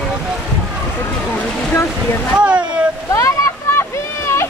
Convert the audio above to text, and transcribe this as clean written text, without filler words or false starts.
Bora, Flavinha!